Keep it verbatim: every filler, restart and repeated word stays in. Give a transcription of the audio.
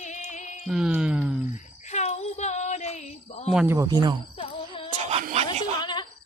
อืม เขาบ่ได้บอก ม่วนอยู่บ่พี่น้อง จะว่าม่วนอยู่บ่